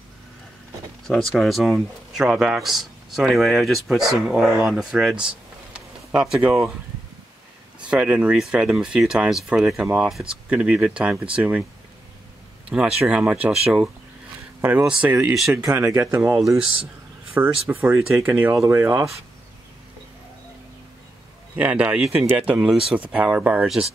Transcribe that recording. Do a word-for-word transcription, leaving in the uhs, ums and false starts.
So that's got its own drawbacks. So anyway, I just put some oil on the threads. I'll have to go thread and rethread them a few times before they come off. It's gonna be a bit time consuming. I'm not sure how much I'll show, but I will say that you should kinda get them all loose first before you take any all the way off. And, uh, you can get them loose with the power bar. Just